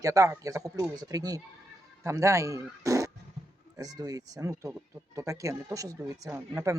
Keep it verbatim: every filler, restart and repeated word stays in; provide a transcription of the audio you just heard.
Я так, я захоплю за три дні. Там, да, і здується. Ну, то, то, то таке, не то, що здується, напевно.